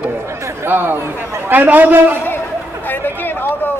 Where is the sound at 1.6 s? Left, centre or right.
Right.